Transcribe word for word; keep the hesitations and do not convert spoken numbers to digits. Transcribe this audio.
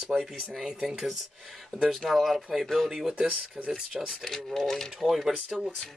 Display piece than anything, because there's not a lot of playability with this, because it's just a rolling toy, but it still looks